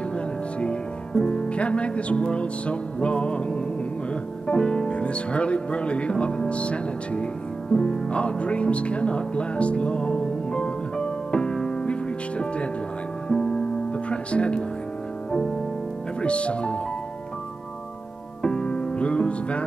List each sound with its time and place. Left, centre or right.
1.1 s music: centre
1.5 s speech: left
7.7 s music: left
13.3 s music: centre
13.9 s music: left
16.2 s speech: left
18.4 s music: left